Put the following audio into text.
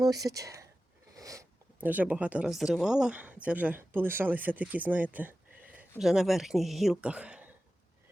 Носять. Вже багато розривала. Це вже полишалися такі, знаєте, вже на верхніх гілках.